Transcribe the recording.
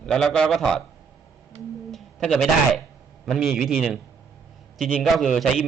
แล้วเราก็ถอด ถ้าเกิดไม่ได้ มันมีอีกวิธีหนึ่ง จริงๆก็คือใช้